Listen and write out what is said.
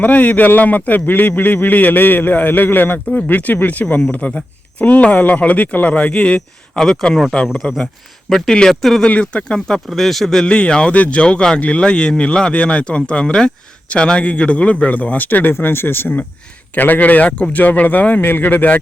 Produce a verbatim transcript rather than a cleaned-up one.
ಅಂದರೆ ಇದೆಲ್ಲ ಮತ್ತೆ ಬಿಳಿ ಬಿಳಿ ಬಿಳಿ ಎಲೆ ಎಲೆ ಎಲೆಗಳು ಏನಾಗ್ತವೆ, ಬಿಳ್ಚಿ ಬಿಳ್ಚಿ ಬಂದ್ಬಿಡ್ತದೆ. ಫುಲ್ ಎಲ್ಲ ಹಳದಿ ಕಲರ್ ಆಗಿ ಅದು ಕನ್ವರ್ಟ್ ಆಗ್ಬಿಡ್ತದೆ. ಬಟ್ ಇಲ್ಲಿ ಎತ್ತರದಲ್ಲಿರ್ತಕ್ಕಂಥ ಪ್ರದೇಶದಲ್ಲಿ ಯಾವುದೇ ಜೌಗ ಆಗಲಿಲ್ಲ, ಏನಿಲ್ಲ. ಅದೇನಾಯಿತು ಅಂತ ಅಂದರೆ ಚೆನ್ನಾಗಿ ಗಿಡಗಳು ಬೆಳೆದವು ಅಷ್ಟೇ ಡಿಫ್ರೆನ್ಸಿಯೇಷನ್. ಕೆಳಗಡೆ ಯಾಕೆ ಕುಬ್ಜ ಬೆಳೆದವೆ, ಮೇಲ್ಗಡೆದು ಯಾಕೆ.